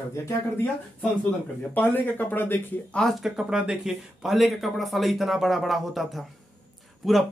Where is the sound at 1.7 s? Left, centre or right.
Left.